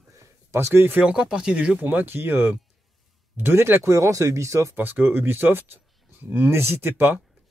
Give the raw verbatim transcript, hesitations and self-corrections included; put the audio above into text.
Parce qu'il fait encore partie des jeux pour moi qui euh, donnaient de la cohérence à Ubisoft, parce que Ubisoft n'hésitait pas.